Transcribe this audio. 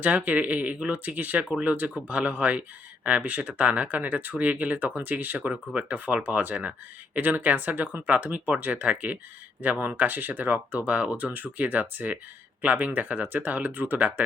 যাই হোক, এগুলো চিকিৎসা করলেও যে খুব ভালো হয় বিষয়টা তা না। কারণ এটা ছড়িয়ে গেলে তখন চিকিৎসা করে খুব একটা ফল পাওয়া যায় না। এজন্য ক্যান্সার যখন প্রাথমিক পর্যায়ে থাকে, যেমন কাশির সাথে রক্ত বা ওজন শুকিয়ে যাচ্ছে, ক্লাবিং দেখা যাচ্ছে, তাহলে দ্রুত ডাক্তারের।